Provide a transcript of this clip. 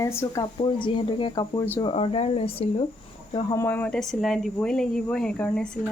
আছোঁ কাপোৰ, যিহেতুকে কাপোৰযোৰ অৰ্ডাৰ লৈছিলোঁ, তো সময়মতে চিলাই দিবই লাগিব, সেইকাৰণে চিলাই।